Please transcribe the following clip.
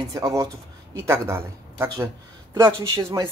Więcej owoców i tak dalej. Także tyle oczywiście z mojej